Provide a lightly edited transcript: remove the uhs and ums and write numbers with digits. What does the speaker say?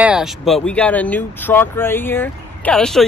But we got a new truck right here. Gotta show